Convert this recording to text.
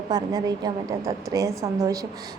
പറഞ്ഞറിയിക്കാൻ പറ്റാത്ത അത്രയും സന്തോഷം.